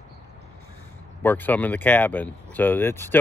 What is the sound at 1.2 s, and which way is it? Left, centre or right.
Speech, centre.